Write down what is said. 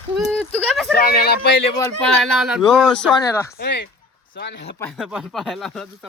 तू काय बस. सोन्याला पहिले बॉल पळायला लावला. यो सोन्याला. ए, सोन्याला पहिला बॉल पळायला लावला, दुसरा.